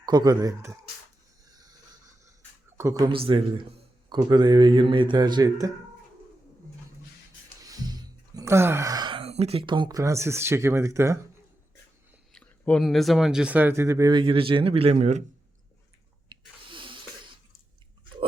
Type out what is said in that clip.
Koko da evde. Kokomuz da evde. Koko da eve girmeyi tercih etti. Ah, bir tek Pamuk Prenses'i çekemedik daha. Onun ne zaman cesaret edip eve gireceğini bilemiyorum.